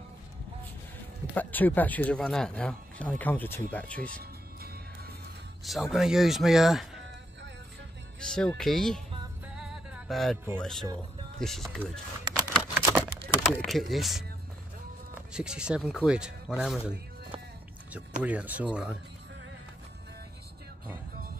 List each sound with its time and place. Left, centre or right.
1.3 s speech: centre
4.1 s music: right
5.6 s speech: centre
8.2 s speech: centre
9.6 s music: centre
10.6 s speech: centre
12.4 s computer keyboard: centre
13.6 s speech: centre
15.3 s speech: centre
18.2 s speech: centre